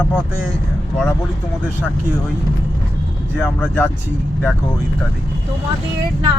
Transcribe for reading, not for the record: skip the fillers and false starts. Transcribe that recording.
পথে বরাবরই তোমাদের সাক্ষী হই যে আমরা যাচ্ছি, দেখো ইত্যাদি। তোমাদের না।